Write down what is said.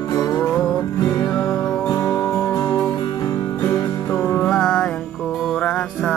Itulah yang ku rasa.